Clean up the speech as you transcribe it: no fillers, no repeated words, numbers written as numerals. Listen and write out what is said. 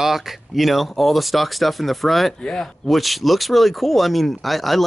You know, all the stock stuff in the front. Yeah. Which looks really cool. I mean, I